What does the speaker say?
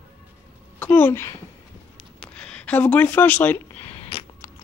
Come on. Have a green flashlight.